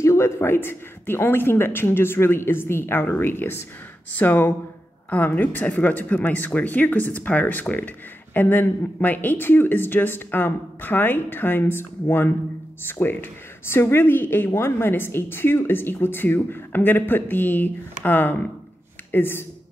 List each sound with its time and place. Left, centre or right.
0.0 s speech: left